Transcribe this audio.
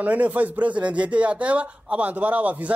Nonya ne vice president yaito yateba, abanto bare abafisadi.